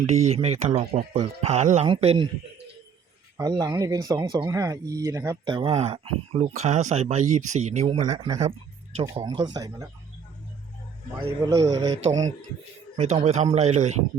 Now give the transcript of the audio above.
ดีไม่ถลอกปอกเปิกผานหลังนี่เป็น 225E นะครับ แต่ว่าลูกค้าใส่ใบ24 นิ้วมาแล้วนะครับ เจ้าของเขาใส่มาแล้ว ใบเบลอเลยตรง ไม่ต้องไปทำอะไรเลย